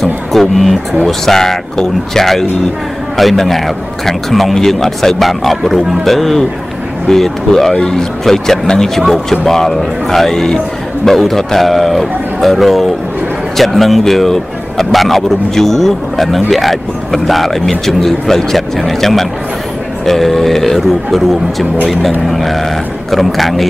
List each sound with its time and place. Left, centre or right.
0.0 s music: centre
1.0 s a man's voice: centre
7.7 s a man's voice: centre